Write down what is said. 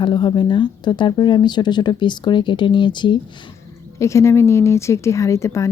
ভালো হবে না। তো তারপরে আমি ছোট ছোট পিস করে কেটে নিয়েছি। এখানে আমি নিয়ে নিয়েছি একটি হাঁড়িতে পানি।